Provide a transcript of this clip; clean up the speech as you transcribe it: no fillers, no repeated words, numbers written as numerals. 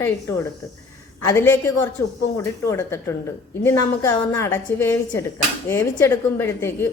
ഇട്ട് കൊടുത്ത് അതിലേക്ക് കുറച്ച് ഉപ്പും കൂടി ഇട്ട് കൊടുത്തിട്ടുണ്ട്. ഇനി നമുക്ക് അതൊന്ന് അടച്ച് വേവിച്ചെടുക്കാം. വേവിച്ചെടുക്കുമ്പോഴത്തേക്ക്